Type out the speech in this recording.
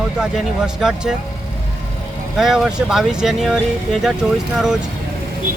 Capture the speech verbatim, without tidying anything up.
તો આજે એની વર્ષગાંઠ છે. ગયા વર્ષે બાવીસ જાન્યુઆરી બે હજાર ચોવીસના રોજ.